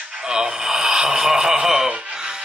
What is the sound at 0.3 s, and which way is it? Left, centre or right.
Speech, centre.